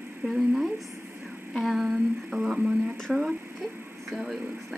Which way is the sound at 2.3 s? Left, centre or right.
Centre.